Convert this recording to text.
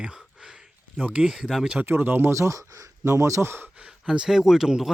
여기 그 다음에 저쪽으로 넘어서 한 세 골 정도가.